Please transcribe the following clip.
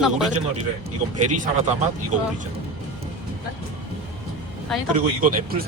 오리지널이래. 이건 베리 사라다 맛, 이거 오리지널. 아니다. 그리고 이건 애플.